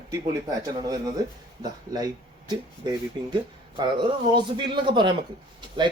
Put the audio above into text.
അടിപൊളി പാറ്റേൺ ആണ് വരുന്നത്. ഇതാ light baby pink colour, ഒരു റോസ് ഫീലിനൊക്കെ പറയാം നമുക്ക്.